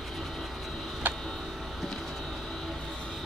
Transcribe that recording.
(no speech)